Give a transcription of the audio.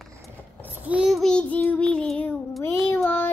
Scooby Dooby Doo, where are